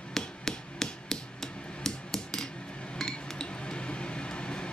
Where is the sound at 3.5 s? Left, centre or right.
Left.